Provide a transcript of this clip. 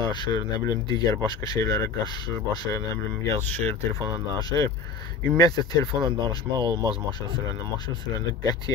Danışır, nə bilim, digər başqa şeylərə qarışır, başı, nə bilim, yazışır, telefonla danışır. Ümumiyyətlə telefonla danışmaq olmaz maşın sürəndə. Maşın sürəndə qətiyyən.